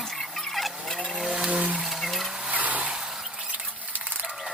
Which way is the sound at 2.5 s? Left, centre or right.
Right.